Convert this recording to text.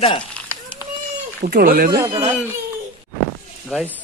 പൊക്കിയോളല്ലേ അത്? ഗൈസ്.